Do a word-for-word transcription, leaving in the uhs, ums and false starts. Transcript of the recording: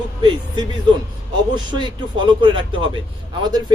Page CB zone অবশ্যই একটু follow করে রাখতে হবে আমাদের।